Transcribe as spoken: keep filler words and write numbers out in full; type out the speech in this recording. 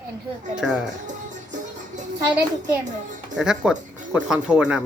Enter กระโดด ใช่ ใช้ได้ทุกเกมเลย แต่ถ้ากดกด control นะ